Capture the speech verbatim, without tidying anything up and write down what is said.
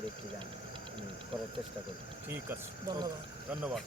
একটি গান আমি করার চেষ্টা করব। ঠিক আছে, ধন্যবাদ। ধন্যবাদ।